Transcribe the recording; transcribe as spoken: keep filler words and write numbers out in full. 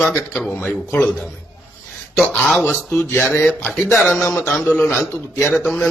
સ્વાગત કરવામાં આવ્યું ખોડલધામે. તો આ વસ્તુ જ્યારે પાટીદાર અનામત આંદોલન હાલતું હતું ત્યારે તમને.